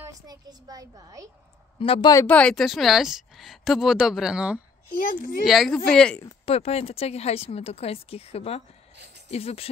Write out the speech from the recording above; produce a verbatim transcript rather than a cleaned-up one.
Miałaś na jakieś bye bye. Na bye bye też miałaś. To było dobre, no. Jak wy... Pamiętacie, jak jechaliśmy do Końskich chyba? I wyprzedziliśmy.